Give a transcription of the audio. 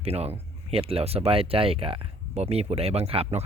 พี่น้องเฮ็ดแล้วสบายใจก็บ่มีผู้ใดบังคับเนาะ